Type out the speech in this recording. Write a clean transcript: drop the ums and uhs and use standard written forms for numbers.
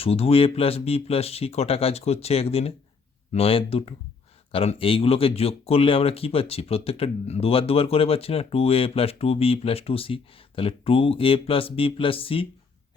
শুধু A plus B plus C কটা কাজ করছে একদিনে? নয়ের দুটো। কারণ এইগুলোকে যোগ করলে আমরা কি পাচ্ছি? প্রত্যেকটা দুবার দুবার করে পাচ্ছি না? 2A plus 2B plus 2C। তাহলে 2A plus B plus C।